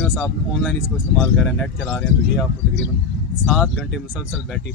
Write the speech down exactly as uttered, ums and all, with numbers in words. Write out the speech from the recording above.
आप ऑनलाइन इसको इस्तेमाल कर रहे हैं, नेट चला रहे हैं, तो ये आपको तकरीबन सात घंटे मुसलसल बैटरी।